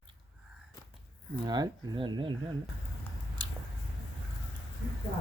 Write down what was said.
હાલ, લે લે લે લે.